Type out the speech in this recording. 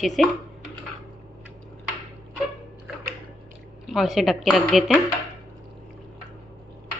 अच्छे से, और इसे ढक के रख देते हैं।